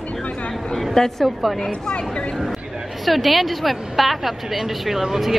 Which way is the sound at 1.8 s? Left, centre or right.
Left.